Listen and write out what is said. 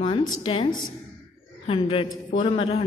Ones, tens, 100। 4 हमारा।